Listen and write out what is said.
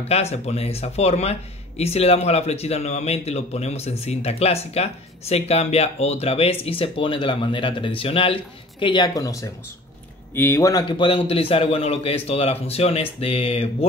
Acá se pone de esa forma, y si le damos a la flechita nuevamente y lo ponemos en cinta clásica, se cambia otra vez y se pone de la manera tradicional que ya conocemos. Y bueno, aquí pueden utilizar, bueno, lo que es todas las funciones de